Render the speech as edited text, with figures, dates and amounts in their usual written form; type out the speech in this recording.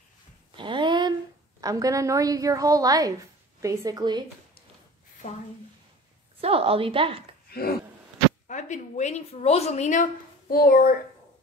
And I'm gonna annoy you your whole life, basically. Fine. So, I'll be back. I've been waiting for Rosalina for